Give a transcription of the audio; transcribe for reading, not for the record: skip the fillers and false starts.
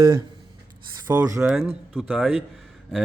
Sworzeń tutaj.